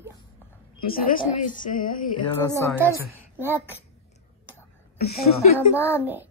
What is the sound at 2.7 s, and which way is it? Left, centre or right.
Speech, centre.